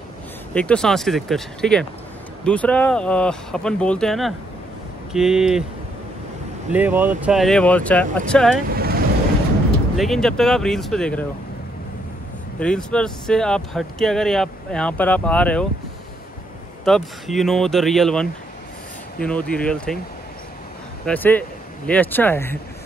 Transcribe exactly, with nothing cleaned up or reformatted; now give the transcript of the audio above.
एक तो सांस की दिक्कत, ठीक है। दूसरा अपन बोलते हैं ना कि ले बहुत अच्छा है, ले बहुत अच्छा है, अच्छा है, लेकिन जब तक आप रील्स पे देख रहे हो, रील्स पर से आप हट के अगर आप यहाँ पर आप आ रहे हो, तब you know the real one, you know the real thing. वैसे ले अच्छा है।